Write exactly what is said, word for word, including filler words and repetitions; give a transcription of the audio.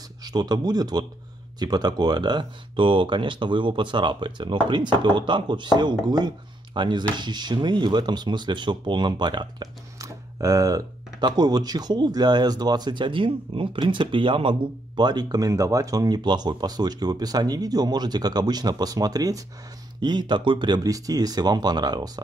Что-то будет, вот типа такое, да, то, конечно, вы его поцарапаете. Но, в принципе, вот так вот все углы, они защищены, и в этом смысле все в полном порядке. Э, такой вот чехол для эс двадцать один, ну, в принципе, я могу порекомендовать, он неплохой. По ссылочке в описании видео можете, как обычно, посмотреть и такой приобрести, если вам понравился.